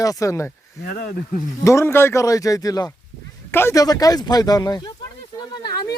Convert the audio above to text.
असं नाही. धरून काय करायचं आहे तिला? काय त्याचा काहीच फायदा नाही. आम्ही.